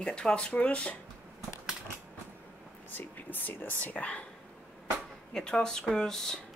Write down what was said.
You got 12 screws. Let's see if you can see this here. You got 12 screws.